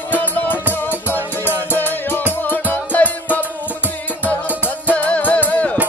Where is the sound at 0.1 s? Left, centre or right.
Left.